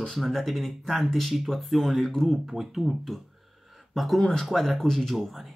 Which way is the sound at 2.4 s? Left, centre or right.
Centre.